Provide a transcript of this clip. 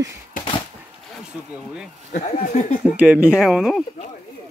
Qué miedo, ¿no?